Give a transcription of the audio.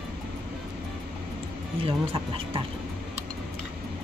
Y lo vamos a aplastar.